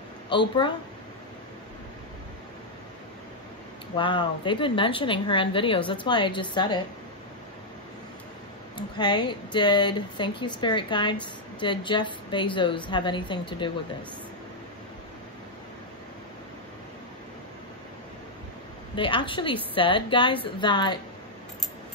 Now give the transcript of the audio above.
Oprah? Wow, they've been mentioning her in videos. That's why I just said it. Okay, thank you, Spirit Guides. Did Jeff Bezos have anything to do with this? They actually said, guys, that